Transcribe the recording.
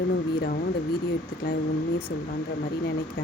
வீராவும் அந்த வீடியோ எடுத்துக்கலாம், உண்மையை சொல்வான்ற மாதிரி நினைக்கிறாங்க.